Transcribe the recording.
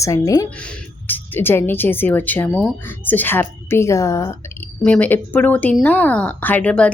అండి. జర్నీ చేసి వచ్చాము. సో హ్యాపీగా మేము ఎప్పుడు తిన్నా హైదరాబాద్.